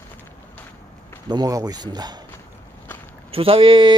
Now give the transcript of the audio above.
넘어가고 있습니다. 주사위.